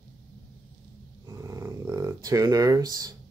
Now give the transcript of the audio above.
And the tuners.